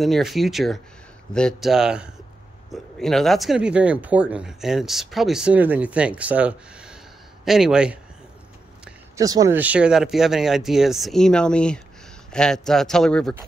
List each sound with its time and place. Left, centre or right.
0.0 s speech: centre
8.8 s a man's voice: centre